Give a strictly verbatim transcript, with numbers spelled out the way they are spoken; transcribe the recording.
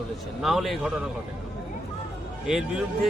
চলেছেন, না হলে এই ঘটনা ঘটে না। এর বিরুদ্ধে।